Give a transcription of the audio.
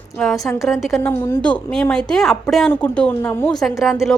సంక్రాంతి కన్నా ముందు మేమైతే అప్పుడే అనుకుంటూ ఉన్నాము సంక్రాంతిలో.